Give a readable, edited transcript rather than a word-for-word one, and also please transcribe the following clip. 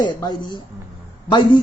ใบนี้